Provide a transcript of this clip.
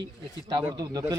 याची ताबडतोब दखल.